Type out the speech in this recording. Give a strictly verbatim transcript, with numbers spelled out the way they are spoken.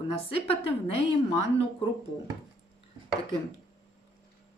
Насипати в неї манну крупу. Таким.